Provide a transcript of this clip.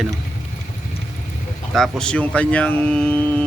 Tapos yung kanyang